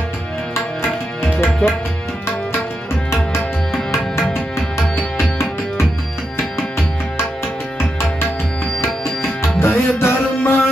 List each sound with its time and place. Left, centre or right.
1.4 s tabla: left
3.7 s tabla: centre
9.4 s music: left